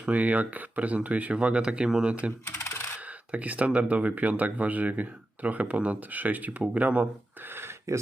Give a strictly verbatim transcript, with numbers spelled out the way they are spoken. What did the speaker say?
Jak prezentuje się waga takiej monety. Taki standardowy piątak waży trochę ponad sześć i pół grama. Jest.